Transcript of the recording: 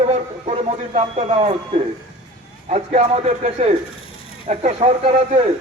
করে মোদির নামটা নেওয়া হচ্ছে। আজকে আমাদের দেশে একটা সরকার আছে।